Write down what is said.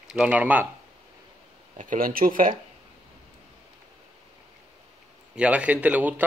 Lo normal es que lo enchufes y a la gente le gusta.